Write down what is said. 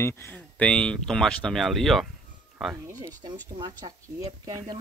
Tem tomate também ali, ó. Tem, gente, temos tomate aqui, é porque ainda não.